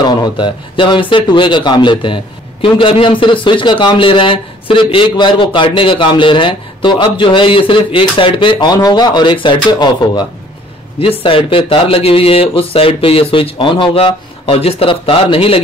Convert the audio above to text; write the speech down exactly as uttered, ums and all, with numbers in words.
On होता है जब हम इससे टू वे का काम लेते हैं। क्योंकि अभी हम सिर्फ स्विच का काम ले रहे हैं, सिर्फ एक वायर को काटने का काम ले रहे हैं, तो अब जो है ये सिर्फ एक साइड पे ऑन होगा और एक साइड पे ऑफ होगा। जिस साइड पे तार लगी हुई है उस साइड पे ये स्विच ऑन होगा और जिस तरफ तार नहीं लगी।